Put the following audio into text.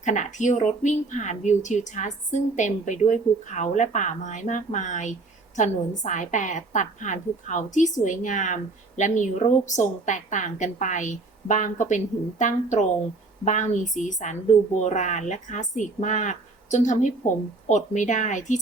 ขณะที่รถวิ่งผ่านวิวทิวทัสซึ่งเต็มไปด้วยภูเขาและป่าไม้มากมาย ถนนสาย8ตัดผ่านภูเขาที่สวยงาม และมีรูปทรงแตกต่างกันไป บ้างก็เป็นหินตั้งตรง บ้างมีสีสันดูโบราณและคลาสสิกมาก จนทำให้ผมอดไม่ได้ที่